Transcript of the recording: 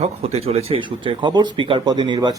হতে চলেছে। সূত্রের খবর, স্পিকার পদে নির্বাচন।